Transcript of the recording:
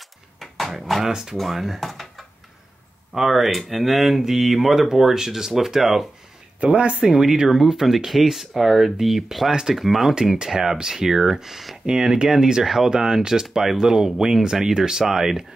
All right, last one. All right, and then the motherboard should just lift out. The last thing we need to remove from the case are the plastic mounting tabs here. And again, these are held on just by little wings on either side.